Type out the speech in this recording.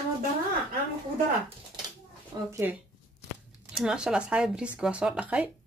Daraa caano kugu daraa. Okay, maasha Allah, asxaabi, bariiska waa soo dhaqay.